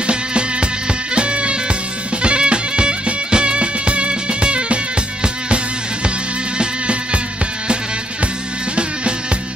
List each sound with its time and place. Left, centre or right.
0.0 s music: right
6.6 s music: right